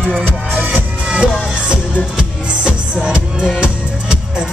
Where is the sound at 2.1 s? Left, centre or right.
Centre.